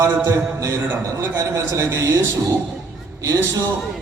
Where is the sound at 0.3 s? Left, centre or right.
Right.